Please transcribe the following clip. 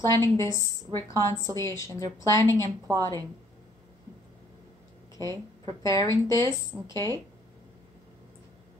Planning this reconciliation. They're planning and plotting. Okay, preparing this, okay.